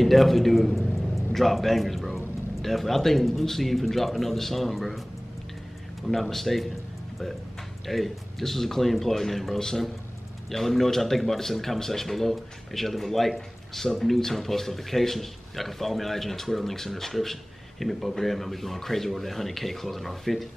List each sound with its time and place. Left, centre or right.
0.0 s a man's voice: centre
6.2 s a man's voice: centre
7.8 s speech: centre
9.6 s speech: centre
10.5 s speech: centre